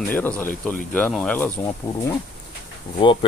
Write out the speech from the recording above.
Maneiras, ali, tô ligando elas uma por uma. Vou apertar.